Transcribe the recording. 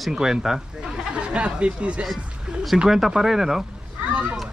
50? 50 cents. 50 pa rin, ano? Opo.